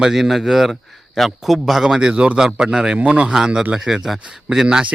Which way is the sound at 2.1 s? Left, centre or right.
Right.